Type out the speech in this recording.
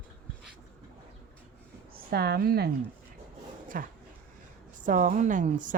31ค่ะ 21